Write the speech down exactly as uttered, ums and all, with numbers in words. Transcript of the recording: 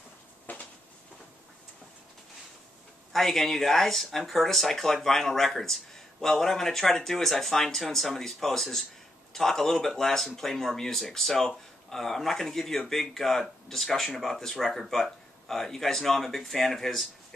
Hi again, you guys. I'm Curtis. I collect vinyl records. Well, what I'm gonna try to do as I fine-tune some of these posts is talk a little bit less and play more music. So uh, I'm not gonna give you a big uh, discussion about this record, but uh, you guys know I'm a big fan of his.